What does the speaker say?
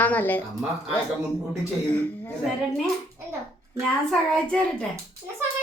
നല്ലത്. അമ്മ അതൊക്കെ മുൻകൂട്ടി ചെയ്ത് അല്ലേ? ശരണ്യ, എന്തോ? ഞാൻ സഹായിച്ചു തരട്ടെ? എന്നെ.